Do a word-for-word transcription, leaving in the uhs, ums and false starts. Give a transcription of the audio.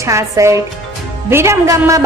છાસઠ. વિરમગામમાં.